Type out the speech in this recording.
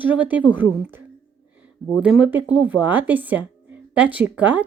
В ґрунт. Будемо піклуватися та чекати.